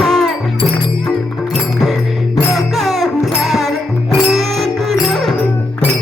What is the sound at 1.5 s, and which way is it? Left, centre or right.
Music, centre.